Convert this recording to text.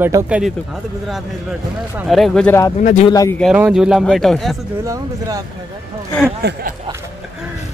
बैठो क्या जी तू? हाँ तो गुजरात में बैठो मैं। अरे गुजरात में ना झूला की कह रहा हूँ, झूला में बैठो। ऐसा झूला हूँ गुजरात में बैठो।